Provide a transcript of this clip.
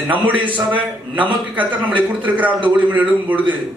நம்முடைய சபை, நமக்கு கர்த்தர் நம்மளை கொடுத்திருக்கிறார். அந்த ஊழியம் எழுதும் பொழுது.